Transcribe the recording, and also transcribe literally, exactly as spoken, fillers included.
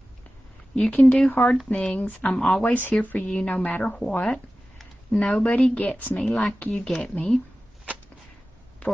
You can do hard things. I'm always here for you no matter what. Nobody gets me like you get me.